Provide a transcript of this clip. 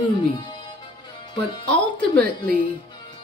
But ultimately,